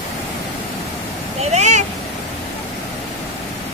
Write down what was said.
Bebe!